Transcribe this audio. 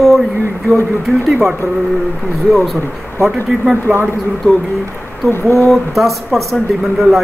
जो utility water की, sorry, water treatment plant की ज़रूरत होगी तो वो 10% डिमिनरलाइज।